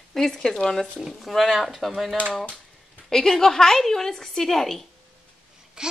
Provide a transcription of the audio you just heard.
These kids want us to run out to them, I know. Are you going to go hide or you want us to see Daddy?